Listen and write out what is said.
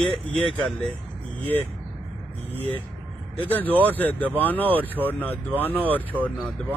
ये कर ले, ये लेकिन जोर से दबाना और छोड़ना, दबाना और छोड़ना, दबाना।